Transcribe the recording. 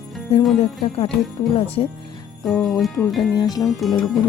এর মধ্যে একটা কাঠের টুল আছে, তো ওই টুলটা নিয়ে আসলাম, টুলের উপর।